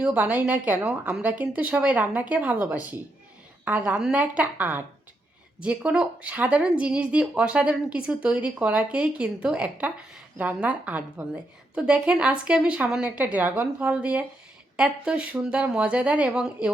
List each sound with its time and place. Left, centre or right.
0.0 s a woman's voice: centre